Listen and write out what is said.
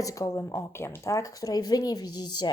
Gołym okiem, tak? Której Wy nie widzicie.